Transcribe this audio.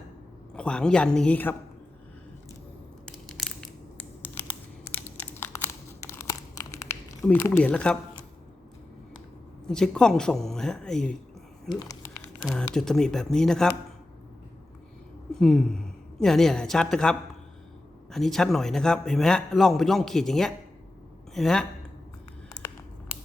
ขวางยันอย่างนี้ครับ ก็มีทุกเหรียญแล้วครับ ใช้กล้องส่งนะฮะไอ จุดตำหนิแบบนี้นะครับ เนี่ยชัดนะครับ อันนี้ชัดหน่อยนะครับ เห็นไหมฮะร่องเป็นร่องขีดอย่างเงี้ย เห็นไหมฮะ